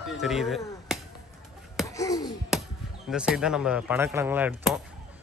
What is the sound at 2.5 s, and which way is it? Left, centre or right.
Chop, centre.